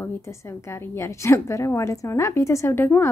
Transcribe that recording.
ቤተሰብ ጋር እያለች ነበረ ማለት ነው። እና ቤተሰብ ደግሞ።